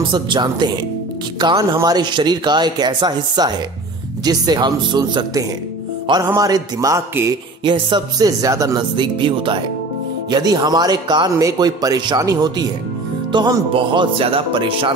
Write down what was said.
हम सब जानते हैं कि कान हमारे शरीर का एक ऐसा हिस्सा है जिससे हम सुन सकते हैं और हमारे दिमाग के यह सबसे ज्यादा नजदीक भी होता है। यदि हमारे कान में कोई परेशानी होती है तो हम बहुत ज्यादा परेशान।